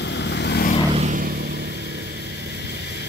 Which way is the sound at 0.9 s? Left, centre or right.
Right.